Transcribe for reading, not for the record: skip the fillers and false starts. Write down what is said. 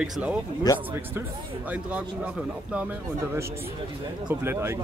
Wechsel auch, muss zwecks TÜV, Eintragung nachher und Abnahme und der Rest komplett eigen.